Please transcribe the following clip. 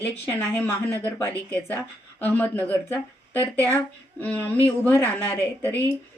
Election आहे महानगरपालिकेचा अहमदनगरचा, तर त्या मी उभं राहणार आहे. तरी.